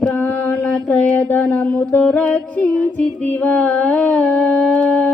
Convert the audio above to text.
ప్రాణక్రయధనముతో రక్షించితివా.